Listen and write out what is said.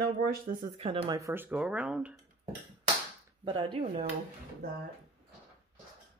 Nail brush, this is kind of my first go around, but I do know that